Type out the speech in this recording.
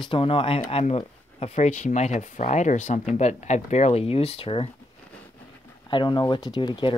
Just don't know. I'm afraid she might have fried or something, but I've barely used her. I don't know what to do to get her.